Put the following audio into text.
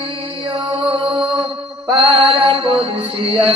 পাড়া পড়শি।